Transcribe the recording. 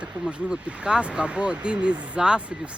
Таку, можливо, підказку або один із засобів.